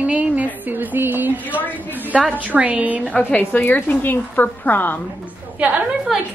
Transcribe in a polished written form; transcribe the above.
My name is Susie. That train. Okay, so you're thinking for prom. Yeah, I don't know if like.